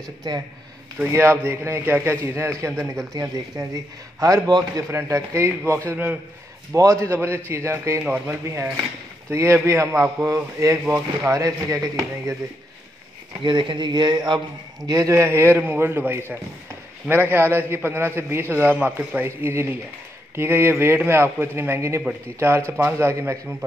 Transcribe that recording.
सकते हैं। तो ये आप देख रहे हैं क्या क्या चीज़ें इसके अंदर निकलती हैं, देखते हैं जी। हर बॉक्स डिफरेंट है, कई बॉक्सेस में बहुत ही ज़बरदस्त चीज़ें हैं, कई नॉर्मल भी हैं। तो ये अभी हम आपको एक बॉक्स दिखा रहे हैं, इसमें क्या क्या चीज़ें हैं। ये देखें जी, ये अब ये जो है hair removal device है। मेरा ख्याल है इसकी 15 से 20 हज़ार market price easily है, ठीक है। ये वेट में आपको इतनी महंगी नहीं पड़ती, 4 से 5 हज़ार की मैक्सिमम।